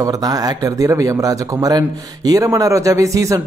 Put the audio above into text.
அவர் தான் ஆக்டர் திரவியம் ராஜகுமரன். ஈரமான ரோஜாவே சீசன்.